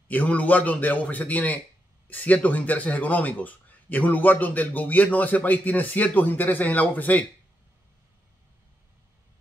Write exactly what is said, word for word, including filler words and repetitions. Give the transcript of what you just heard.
Y es un lugar donde la U F C tiene ciertos intereses económicos. Y es un lugar donde el gobierno de ese país tiene ciertos intereses en la U F C.